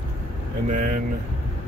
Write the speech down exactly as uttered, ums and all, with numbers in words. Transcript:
And then